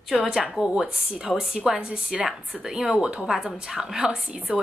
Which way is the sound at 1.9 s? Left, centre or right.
Right.